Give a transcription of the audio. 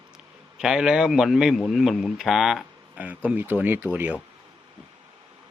ใช้แล้วมันไม่หมุนมันหมุนช้าก็มีตัวนี้ตัวเดียว